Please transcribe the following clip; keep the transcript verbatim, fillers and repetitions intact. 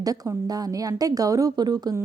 కొండ అని, అంటే గౌరవపూర్వకంగా.